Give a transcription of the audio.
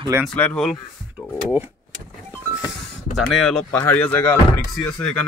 Landslide হ'ল। তো জানেই, অলপ পাহাৰীয়া জেগা, অলপ ৰিক্সি আছে, সেইকাৰণে।